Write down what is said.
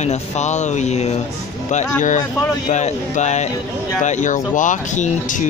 To follow you, but you're walking too.